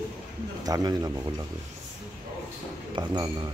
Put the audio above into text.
라면이나 먹으려고요. 바나나.